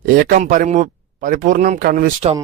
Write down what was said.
ఏకం పరిపూర్ణం కన్విష్టం.